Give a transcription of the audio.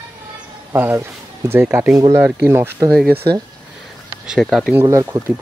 আর যে কাটিংগুলো আর কি নষ্ট হয়ে গেছে সে কাটিংগুলোর ক্ষতি।